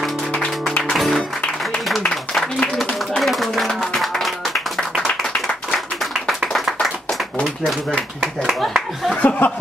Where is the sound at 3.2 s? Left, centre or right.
Centre.